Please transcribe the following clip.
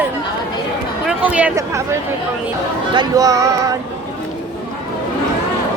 물고기한테 밥을 줄 겁니다. 란란.